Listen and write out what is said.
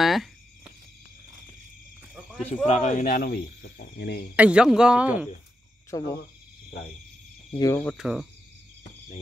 Di Supra kaya ngene anu wi. Ngene. Eh iya enggak. Coba. Supra. Yo padha.